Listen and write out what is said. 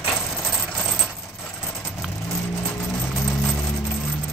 (no speech)